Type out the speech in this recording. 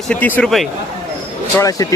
30 रुपये, 1630.